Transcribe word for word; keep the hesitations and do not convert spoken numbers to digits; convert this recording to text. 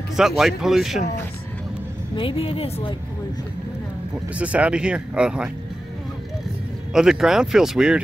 Is that light pollution? Maybe it is light pollution. Who knows? Is this out of here? Oh, hi. Oh, the ground feels weird.